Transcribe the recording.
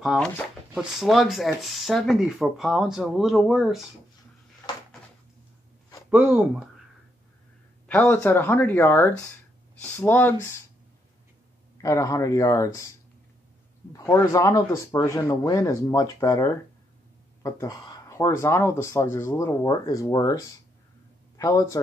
Pounds, but slugs at 70 foot-pounds, a little worse. Boom. Pellets at 100 yards, slugs at 100 yards. Horizontal dispersion, the wind is much better, but the horizontal of the slugs is a little worse. Pellets are